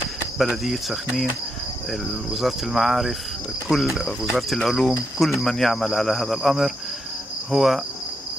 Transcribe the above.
بلدية سخنين، وزارة المعارف، كل وزارة العلوم، كل من يعمل على هذا الأمر هو.